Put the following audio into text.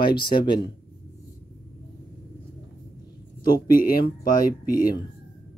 5 7. 2 p.m., 5 p.m.